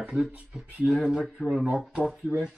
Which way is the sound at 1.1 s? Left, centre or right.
Centre.